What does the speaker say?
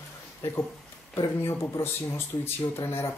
Jako prvního poprosím hostujícího trenéra.